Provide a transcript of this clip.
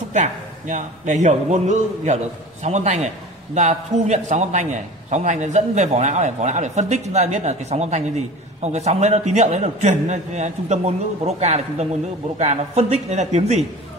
Phức tạp nhá. Để hiểu được ngôn ngữ, hiểu được sóng âm thanh này, chúng ta thu nhận sóng âm thanh này, sóng âm thanh này dẫn về vỏ não này, vỏ não để phân tích chúng ta biết là cái sóng âm thanh cái gì. Không, cái sóng đấy nó tín hiệu đấy được chuyển lên trung tâm ngôn ngữ Broca, là trung tâm ngôn ngữ Broca nó phân tích đấy là tiếng gì.